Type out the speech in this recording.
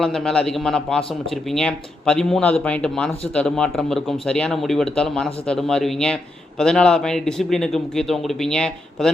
குழந்தை மேலே அதிகமான பாசம் வச்சுருப்பீங்க. 13வது பாயிண்ட் மனசு தடுமாற்றம் இருக்கும். சரியான முடிவெடுத்தாலும் மனசு தடுமாறுவீங்க. 14வது பாயிண்ட் டிசிப்ளினுக்கு முக்கியத்துவம் கொடுப்பீங்க.